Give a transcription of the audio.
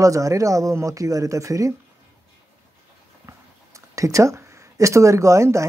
झरेर अब म के गरेँ त फेरि, ठिक छ, यस्तो गरी गयो नि त।